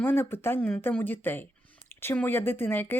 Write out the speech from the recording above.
У мене питання на тему дітей. Чи моя дитина, який